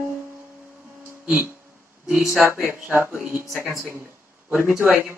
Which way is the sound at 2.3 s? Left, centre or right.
Right.